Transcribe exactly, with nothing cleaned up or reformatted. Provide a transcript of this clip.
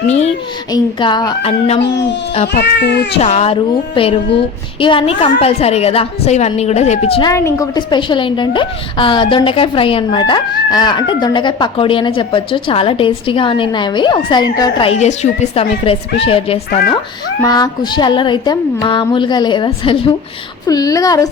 ఇంకా అన్నం, ఆ, పప్పు, చారు, పెరుగు ఇవన్నీ కంపల్సరీ కదా. సో ఇవన్నీ కూడా చేపించిన. అండ్ ఇంకొకటి స్పెషల్ ఏంటంటే ఆ, దొండకాయ ఫ్రై అనమాట. అంటే దొండకాయ పకోడీ అనే చెప్పొచ్చు. చాలా టేస్టీగా ఉన్నాయి అవి. ఒకసారి ఇంట్లో ట్రై చేసి చూపిస్తాను, మీకు రెసిపీ షేర్ చేస్తాను. మా ఖుషి అల్లరి అయితే మామూలుగా లేదు అసలు, ఫుల్గా.